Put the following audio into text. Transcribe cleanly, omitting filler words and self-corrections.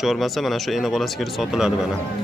Ko'rmasa mana shu ena bola sigir sotiladi mana.